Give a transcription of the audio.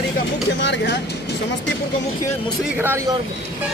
का मुख्य मार्ग है, समस्तीपुर को मुख्य मुसरीघरारी और।